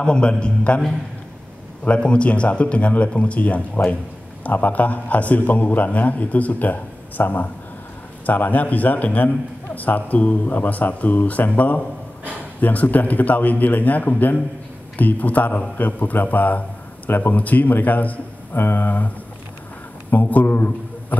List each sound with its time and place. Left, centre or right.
0.0 s a man's voice: centre
1.9 s a man's voice: left
20.1 s a man's voice: left